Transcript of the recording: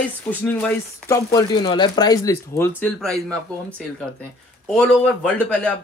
Cushioning wise top quality होने वाला है। Price list wholesale price में आपको हम सेल करते हैं all over world. पहले आप।